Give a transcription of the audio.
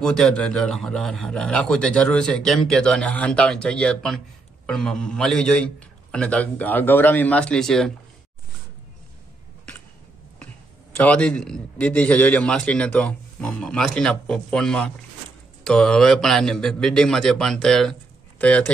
તે રાખવું તે જરૂરી છે, કેમ કે તો અને હંતાવાની જગ્યા પણ મળવી જોઈએ. અને ગૌરામી માછલી છે, જવા દીધી છે, જોઈ લો માછલીને. તો માછલીના પોનમાં તો હવે પણ આની બ્રીડિંગમાં તે પણ તૈયાર તૈયાર થઈ.